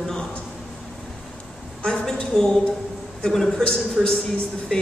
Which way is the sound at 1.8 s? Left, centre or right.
Centre.